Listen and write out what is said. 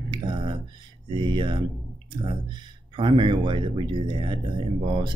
The primary way that we do that involves